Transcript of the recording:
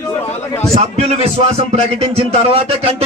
సభ్యులు విశ్వాసం ప్రకటించిన తర్వాతే.